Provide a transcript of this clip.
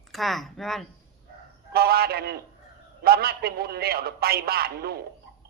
ค่ะแม่วัน เพราะว่าดันว่ามาแต่บุญแล้วแล้วไปบ้านลูก